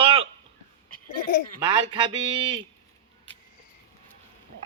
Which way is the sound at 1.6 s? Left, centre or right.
Centre.